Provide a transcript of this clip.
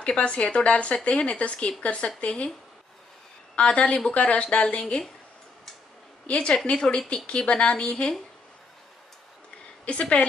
आपके पास है तो डाल सकते हैं, नहीं तो स्किप कर सकते हैं। आधा नींबू का रस डाल देंगे। ये चटनी थोड़ी तीखी बनानी है। इससे पहले।